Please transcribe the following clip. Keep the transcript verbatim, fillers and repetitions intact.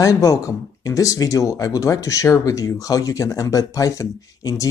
Hi and welcome! In this video I would like to share with you how you can embed Python in